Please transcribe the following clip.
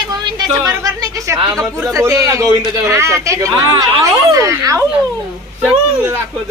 गोविंदाच्या बरोबर नाही का शक्ती हा, मग तुला बोललो कपूरचं ते? ना गोविंदाच्या बरोबर शक्ती हा, त्यांनी कपूर. बरोबर केलं ना. आऊ. शक्ती तुला दाखवतो.